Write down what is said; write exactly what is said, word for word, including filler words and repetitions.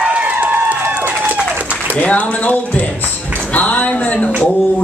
Yeah, I'm an old bitch. I'm an old